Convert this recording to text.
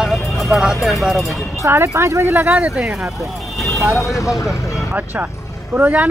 बढ़ाते हैं 12 बजे। 5:30 बजे लगा देते हैं यहाँ पे। 12 बजे बंद करते हैं। अच्छा, तो रोजाना।